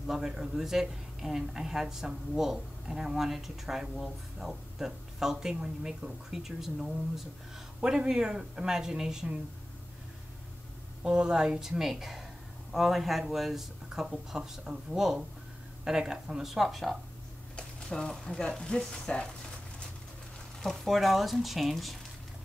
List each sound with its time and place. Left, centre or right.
0.0 s speech: centre
11.1 s speech: centre
16.5 s speech: centre
20.6 s speech: centre